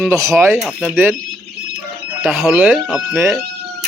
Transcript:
হয় আপনাদের, তাহলে আপনি।